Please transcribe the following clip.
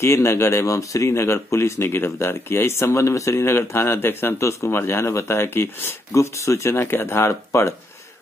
के नगर एवं श्रीनगर पुलिस ने गिरफ्तार किया। इस संबंध में श्रीनगर थाना अध्यक्ष संतोष कुमार झा ने बताया कि गुप्त सूचना के आधार पर